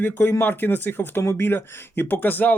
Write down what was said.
Якої марки на цих автомобілях, і показали.